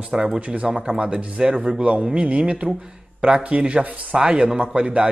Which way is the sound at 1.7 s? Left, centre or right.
Right.